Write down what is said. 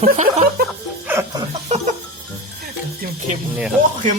จิ้มเค็ม เนี่ยครับ โอ้เค็ม